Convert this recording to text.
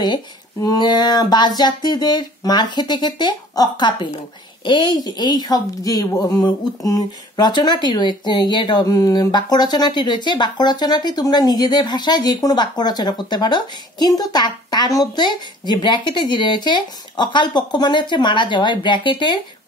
বাস যাত্রীদের মার খেতে খেতে অক্কা পেল। এই সব যে রচনাটি রয়েছে, বাক্য রচনাটি রয়েছে, বাক্য রচনাটি তোমরা নিজেদের ভাষায় যে কোনো বাক্য রচনা করতে পারো, কিন্তু তার মধ্যে যে ব্র্যাকেটে যে রয়েছে অকাল পক্ষ মানে হচ্ছে মারা যাওয়া, ব্র্যাকেটের।